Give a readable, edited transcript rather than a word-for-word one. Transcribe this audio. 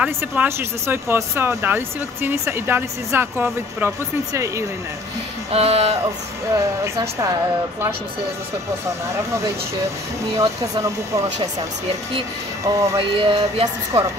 Da li se plašiš za svoj posao, da li si vakcinisan i da li si za COVID propusnice ili ne? Znaš šta, plašim se za svoj posao naravno, već mi je otkazano bukvalno 6-7 svirki. Ja sam skoro